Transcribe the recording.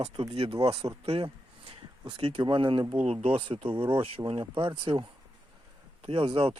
У нас тут є два сорти. Оскільки в мене не було досвіду вирощування перців, то я взяв.